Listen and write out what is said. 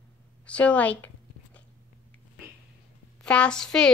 So like fast food.